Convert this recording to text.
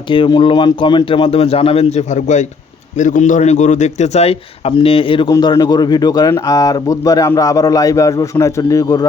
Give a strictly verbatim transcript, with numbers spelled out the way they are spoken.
মূল্যবান কমেন্টের মাধ্যমে জানাবেন যে ফারুক ভাই এরকম ধরনের গরু দেখতে চাই, আপনি এরকম ধরনের গরু ভিডিও করেন। আর বুধবারে আমরা আবারও লাইভে আসবো সোনাইচন্ডী গরু।